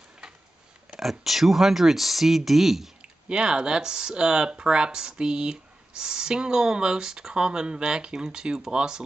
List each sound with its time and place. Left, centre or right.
0.9 s speech: centre
3.0 s speech: centre